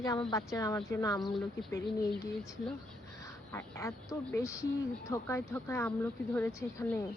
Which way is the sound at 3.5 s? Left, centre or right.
Centre.